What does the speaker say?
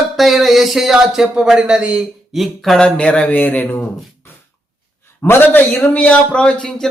అయిన యెషయా చెప్పబడినది ఇక్కడ నెరవేరెను. మొదట యిర్మీయా ప్రవచించిన.